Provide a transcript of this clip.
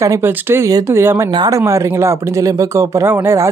அனுப்பி வச்சுட்டு எதுவும் தெரியாமல் நாடகம் ஆடுறீங்களா அப்படின்னு சொல்லி போய் கோவப்படுறான். உடனே.